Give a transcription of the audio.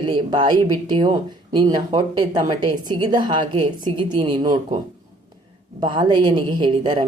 ಬಾಯಿ ಬಿಟ್ಟೆಯೋ ನಿನ್ನ ಹೊಟ್ಟೆ ತಮಟೆ ಸಿಗಿದ ಹಾಗೆ ಸಿಗಿತೀನಿ ನೋಡ್ಕೊ, ಬಾಲಯ್ಯನಿಗೆ ಹೇಳಿದ.